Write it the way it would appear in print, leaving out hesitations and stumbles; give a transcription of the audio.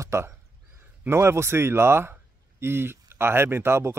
Não é você ir lá e arrebentar a boca.